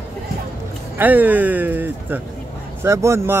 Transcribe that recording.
Eita, isso é bom demais.